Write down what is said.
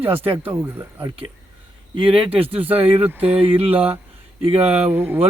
ಜಾಸ್ತಿ ಆಗ್ತಾ ಹೋಗಿದೆ ಅಡಿಕೆ. ಈ ರೇಟ್ ಎಷ್ಟು ದಿವಸ ಇರುತ್ತೆ ಇಲ್ಲ ಈಗ.